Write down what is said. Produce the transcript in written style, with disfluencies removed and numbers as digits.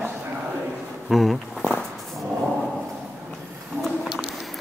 Mhm.